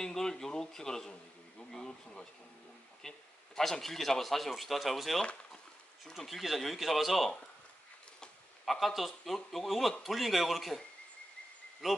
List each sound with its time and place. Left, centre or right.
0.0 s a man's voice: centre
8.6 s a man's voice: centre
11.8 s a man's voice: centre